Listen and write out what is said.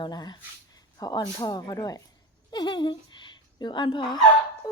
นะเขาอ้อนพ่อเขาด้วย ดูอ้อนพ่อ